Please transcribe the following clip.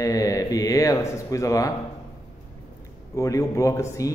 Biela, essas coisas lá. Eu olhei o bloco assim.